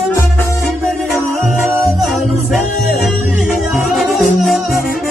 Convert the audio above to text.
Y me a la luz del día.